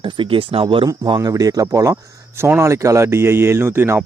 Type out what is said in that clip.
நோட்டிஃபிகேஷனாக வரும். வாங்க வீடியோக்கில் போகலாம். சோனாலிகால DI 740.